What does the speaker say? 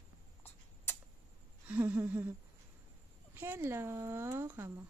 Hello, kamu.